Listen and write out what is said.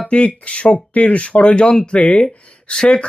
শক্তির ষড়যন্ত্রে শেখ।